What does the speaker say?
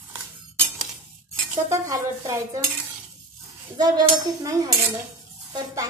सतत हलवत राहायचं. जर व्यवस्थित नाही हलवलं तर.